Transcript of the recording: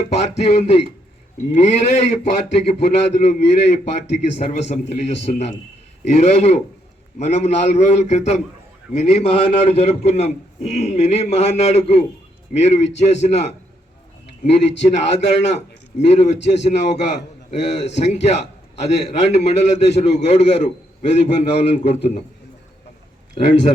Party ఉంది. మీరే ఈ పార్టీకి పునాదులు, మీరే ఈ పార్టీకి సర్వస్వం తెలియజేస్తున్నాను. ఈరోజు మనం 4 రోజుల క్రితం మినీ మహానాడు జరుపుకున్నాం. మినీ మహానాడుకు మీరు ఇచ్చిన ఆదరణ, మీరు వచ్చేసిన ఒక సంఖ్య అదే. రాండి మండల అధ్యక్షుడు గౌడ్ గారు వేదిక పైన రావాలని కోరుతున్నాం. రండి సార్.